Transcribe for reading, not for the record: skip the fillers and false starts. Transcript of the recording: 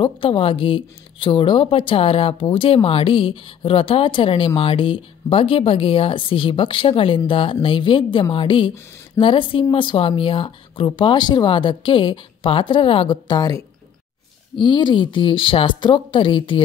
ಶಾಸ್ತ್ರೋಕ್ತವಾಗಿ ಷೋಡೋಪಚಾರ ಪೂಜೆ ಮಾಡಿ, ವ್ರತಾಚರಣೆ ಮಾಡಿ, ಬಗೆ ಬಗೆಯ ಸಿಹಿ ಭಕ್ಷ್ಯಗಳಿಂದ ನೈವೇದ್ಯ ಮಾಡಿ ನರಸಿಂಹಸ್ವಾಮಿಯ ಕೃಪಾಶೀರ್ವಾದಕ್ಕೆ ಪಾತ್ರರಾಗುತ್ತಾರೆ. ಈ ರೀತಿ ಶಾಸ್ತ್ರೋಕ್ತ ರೀತಿಯಲ್ಲಿ.